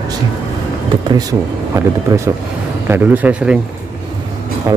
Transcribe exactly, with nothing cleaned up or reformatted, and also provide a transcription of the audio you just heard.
Sih, Depresso, ada Depresso. Nah, dulu saya sering kalau